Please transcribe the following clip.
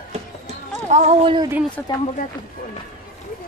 Aoleu, Denis, te-am băgat în pol.